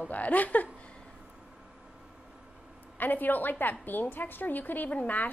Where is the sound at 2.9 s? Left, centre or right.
Left.